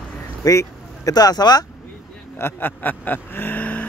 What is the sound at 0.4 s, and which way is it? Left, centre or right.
Speech, left.